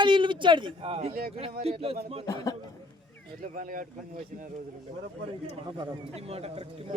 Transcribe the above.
ఇల్లు ఇచ్చాడు. ఎట్లా పనులు కట్టుకుని వచ్చిన రోజులు.